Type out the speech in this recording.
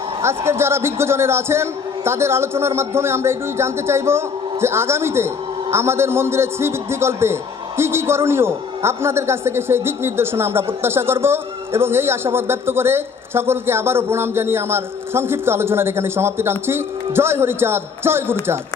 আজকের যারা বিজ্ঞজনেরা আছেন তাদের আলোচনার মাধ্যমে আমরা এটুকুই জানতে চাইব যে আগামীতে আমাদের মন্দিরের শ্রীবৃদ্ধিকল্পে কি কি করণীয়, আপনাদের কাছ থেকে সেই দিক নির্দেশনা আমরা প্রত্যাশা করব এবং এই আশাবাদ ব্যক্ত করে সকলকে আবারও প্রণাম জানিয়ে আমার সংক্ষিপ্ত আলোচনার এখানে সমাপ্তি টানছি। জয় হরিচাঁদ, জয় গুরুচাঁদ।